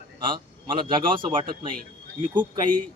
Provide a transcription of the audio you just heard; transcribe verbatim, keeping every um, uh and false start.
हां, मला जगावंसं वाटत नाही, मी खूप काही.